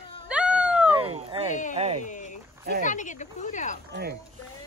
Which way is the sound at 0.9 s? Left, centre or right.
Centre.